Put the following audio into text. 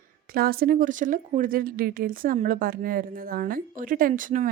ക്ലാസ്സിനെ കുറിച്ചുള്ള കൂടുതൽ ഡീറ്റെയിൽസ് നമ്മൾ പറഞ്ഞു തരുന്നതാണ്. ഒരു ടെൻഷനും.